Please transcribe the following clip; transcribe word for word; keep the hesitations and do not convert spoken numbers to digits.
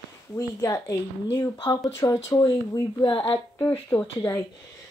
We got a new Paw Patrol toy we brought at thrift store today.